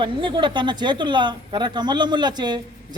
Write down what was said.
అన్నీ కూడా తన చేతుల్లో కరకమలములచే.